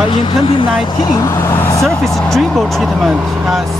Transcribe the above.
In 2019, surface dribble treatment has